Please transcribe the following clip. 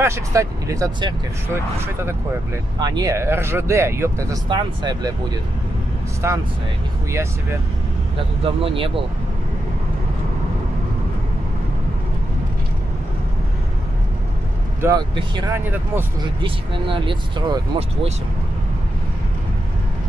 Кстати, или это церковь? Что это такое, блядь? А, не, РЖД, ёпта, это станция, блядь, будет. Станция, нихуя себе. Я тут давно не был. Да, до хера они этот мост уже 10, наверное, лет строят, может 8.